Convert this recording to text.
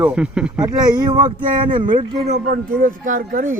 એટલે એ વખતે એને મિલિટરીનો પણ તિરસ્કાર કરી.